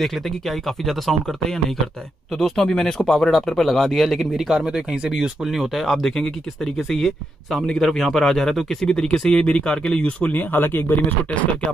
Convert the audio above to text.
देख लेते हैं कि क्या ये काफ़ी ज़्यादा साउंड करता है या नहीं करता है। तो दोस्तों अभी मैंने इसको पावर अडाप्टर पर लगा दिया है, लेकिन मेरी कार में तो ये कहीं से भी यूजफुल नहीं होता है। आप देखेंगे कि किस तरीके से ये सामने की तरफ यहाँ पर आ जा रहा है, तो किसी भी तरीके से ये मेरी कार के लिए यूजफुल नहीं है। हालांकि एक बार मैं इसको टेस्ट करके।